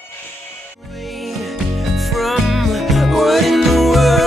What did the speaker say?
From what in the world.